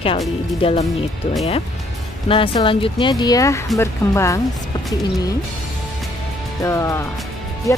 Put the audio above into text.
Sekali di dalamnya itu ya. Nah, selanjutnya dia berkembang seperti ini. Tuh. Dia